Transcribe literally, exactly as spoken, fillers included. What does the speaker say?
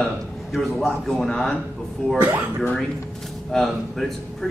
Um, there was a lot going on before and during, um, but it's pretty.